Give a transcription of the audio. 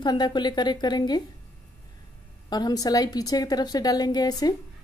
फंदा को लेकर एक करेंगे और हम सिलाई पीछे की तरफ से डालेंगे ऐसे।